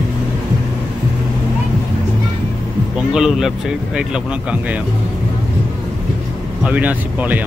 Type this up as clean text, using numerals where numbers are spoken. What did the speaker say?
Pongalur left side, ரைட்டில் போனால் காங்கேயம், அவினாசிப்பாளையம்.